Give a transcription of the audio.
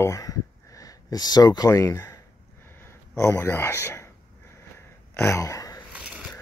It's so clean. Oh my gosh. Ow.